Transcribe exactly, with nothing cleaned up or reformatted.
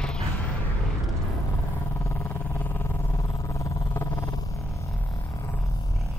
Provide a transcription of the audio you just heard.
(no speech)